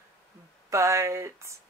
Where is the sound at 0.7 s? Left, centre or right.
Right.